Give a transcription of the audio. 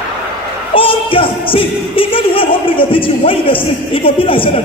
Hunger. See, e get the way hungry go beat you when you dey sleep. E go be like say.